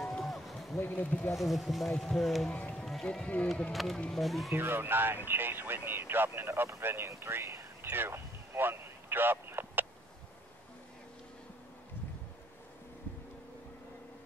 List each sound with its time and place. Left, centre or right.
0.0 s a sound: centre
0.7 s speech: left
1.0 s speech: left
1.3 s speech: centre
2.7 s music: centre
3.7 s speech: centre
4.6 s speech: right
7.1 s speech: right
7.8 s a sound: right